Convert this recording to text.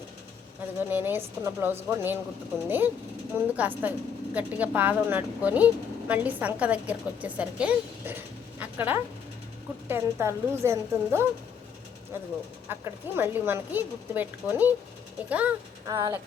అదిగో నేను వేసుకున్న బ్లౌజ్ కూడా నేను కుట్టుకుంది. ముందు కాస్త గట్టిగా పాదం నడుపుకొని మళ్ళీ సంక దగ్గరకు వచ్చేసరికి అక్కడ కుట్టు ఎంత లూజ్ ఎంత ఉందో అదిగో అక్కడికి మళ్ళీ మనకి గుర్తు పెట్టుకొని ఇక ఆ.